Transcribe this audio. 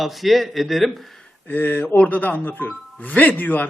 Tavsiye ederim. Orada da anlatıyorum. Ve diyor.